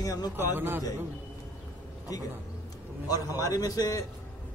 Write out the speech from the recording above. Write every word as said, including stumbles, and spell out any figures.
हम लोग तो आग बुझ जाएगी, ठीक है। और हमारे में से।